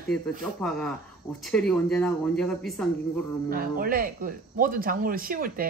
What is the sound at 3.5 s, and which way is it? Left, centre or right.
Speech, right.